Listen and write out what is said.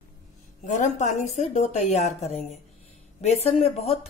गर्म पानी से डो तैयार करेंगे। बेसन में बहुत